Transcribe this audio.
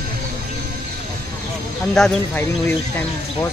अंधाधुंध फायरिंग हुई उस टाइम, बहुत।